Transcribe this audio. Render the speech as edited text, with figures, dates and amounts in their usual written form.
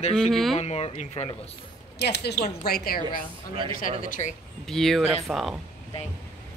There should be one more in front of us. Yes, there's one right there, Ro, on the other side of the tree. Beautiful. Thing.